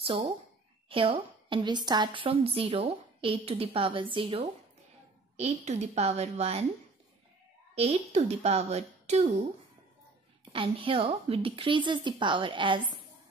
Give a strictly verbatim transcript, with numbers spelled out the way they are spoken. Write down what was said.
So here, and we start from zero, eight to the power zero, eight to the power one, eight to the power two, and here we decreases the power as.